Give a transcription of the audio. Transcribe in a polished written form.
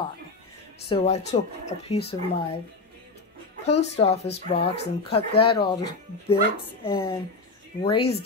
So I took a piece of my post office box and cut that all to bits and raised